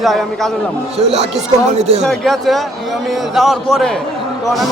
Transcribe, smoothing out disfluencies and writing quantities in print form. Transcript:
যাই, আমি কাজে যাবো। সে হলো আকিজ কোম্পানিতে। সে গেছে, আমি যাওয়ার পরে তখন আমি।